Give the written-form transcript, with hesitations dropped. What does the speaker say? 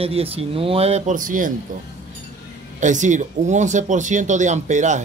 19%, es decir, un 11% de amperaje.